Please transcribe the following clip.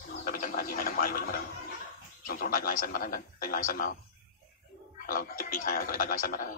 តែអញ្ចឹងប្រហែលជាថ្ងៃហ្នឹងវាយវិញមើលទៅខ្ញុំត្រួតដាច់ license បាត់ហើយទិញ license មកឥឡូវជិត2ខែហើយក៏ដាច់ license បាត់ហើយ។